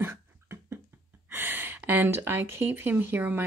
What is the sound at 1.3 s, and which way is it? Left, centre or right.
Speech, right.